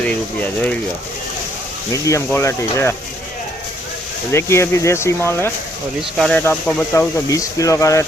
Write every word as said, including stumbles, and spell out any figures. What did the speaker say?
રૂપિયા, જોઈ લ્યો, मीडियम क्वालिटी है। तो देखिए, अभी देसी माल है और इसका रेट आपको बताऊँ तो बीस किलो का रेट।